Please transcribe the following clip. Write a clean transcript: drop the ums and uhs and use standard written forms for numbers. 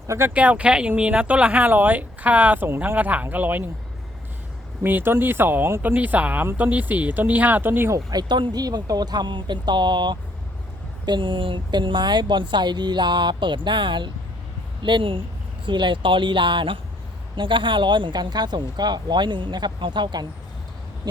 แล้วก็แก้วแคะยังมีนะต้นละ500ค่าส่งทั้งกระถางก็100มีต้นที่2ต้นที่3ต้นที่4ต้นที่5ต้นที่6ไอ้ต้นที่บางโตทำเป็นตอ เป็นไม้บอนไซลีลาเปิดหน้า เล่นคืออะไรตอลีลาเนาะ นั่นก็500เหมือนกันค่าส่งก็100นะครับเอาเท่ากัน